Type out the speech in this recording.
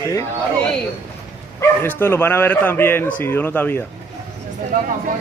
¿Sí? Sí. Esto lo van a ver también si Dios nos da vida.